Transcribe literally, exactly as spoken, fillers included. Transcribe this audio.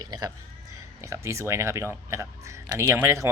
นะครับ นี่ครับที่สวยนะครับพี่น้องนะครับ อันนี้ยังไม่ได้ทำ